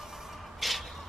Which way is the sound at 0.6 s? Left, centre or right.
Centre.